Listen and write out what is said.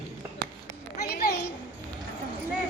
माझी बहीण.